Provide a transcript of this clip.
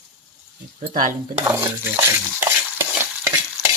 ఇప్పుడు తాలింపు దానిలో వేసేసుకుందాం.